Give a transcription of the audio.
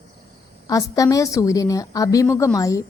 അസ്തമയ സൂര്യന് അഭിമുഖമായി.